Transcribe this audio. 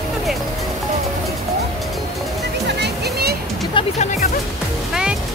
Itu deh. Kita bisa naik ini. Kita bisa naik apa? Naik.